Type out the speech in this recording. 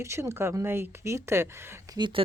Дівчинка, в неї квіти.